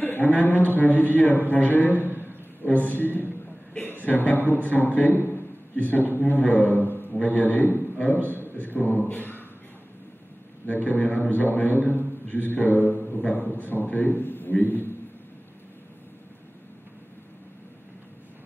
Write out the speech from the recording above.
On a un autre vivier à projet aussi, c'est un parcours de santé qui se trouve, on va y aller, hop, est-ce que la caméra nous emmène jusqu'au parcours de santé? Oui.